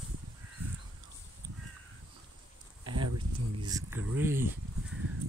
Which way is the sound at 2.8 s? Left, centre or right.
Right.